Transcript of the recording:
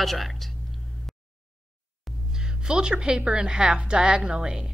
Project. Fold your paper in half diagonally.